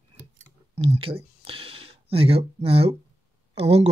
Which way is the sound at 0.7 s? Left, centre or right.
Right.